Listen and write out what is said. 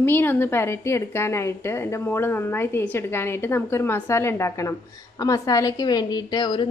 മീനൊന്ന് പുരട്ടിയെടുക്കാനായിട്ട്, എന്റെ മോള് നന്നായി തേച്ചെടുക്കാനായിട്ട് നമുക്കൊരു മസാല ഉണ്ടാക്കണം. ആ മസാലയ്ക്ക് വേണ്ടിയിട്ട് ഒരു